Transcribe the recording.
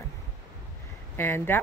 And that